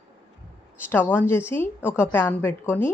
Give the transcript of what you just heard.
Stove on చేసి ఒక pan పెట్టుకొని.